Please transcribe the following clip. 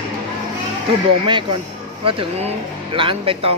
โทรบอกแม่ก่อนว่าถึงร้านใบตอง